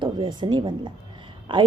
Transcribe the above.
तो व्यसनी बनला. आई.